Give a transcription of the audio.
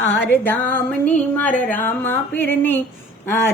ધામની, મારા રામા પીરની.